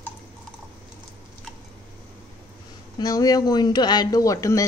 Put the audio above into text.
Now we are going to add the watermelon.